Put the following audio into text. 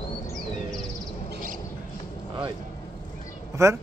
Ay. A ver.